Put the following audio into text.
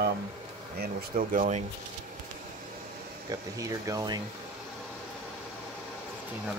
And we're still going. Got the heater going. 1500.